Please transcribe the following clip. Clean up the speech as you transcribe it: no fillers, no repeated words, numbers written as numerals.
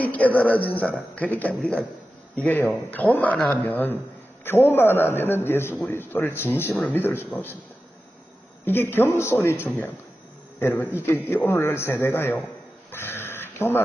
깨달아진 사람. 그러니까 우리가 이게요, 교만하면은 예수 그리스도를 진심으로 믿을 수가 없습니다. 이게 겸손이 중요한 거예요. 여러분, 이게 오늘날 세대가요, 다 교만.